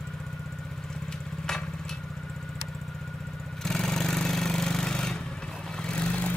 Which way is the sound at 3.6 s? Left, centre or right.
Centre.